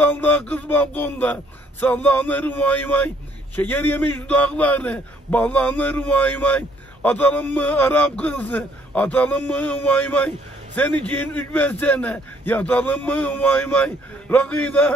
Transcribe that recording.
Salla kız balkonda sallanır vay vay. Şeker yemiş dudakları ballanır vay vay. Atalım mı Arap kızı, atalım mı vay vay. Sen için 3-5 sene yatalım mı vay vay. Rakıyı da.